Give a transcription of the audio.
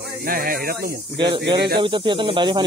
না, হ্যাঁ, এটা তো ব্যারেলটার ভিতর থেকে বাইরে পানি।